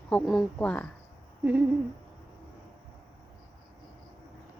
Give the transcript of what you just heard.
6 โมงกว่า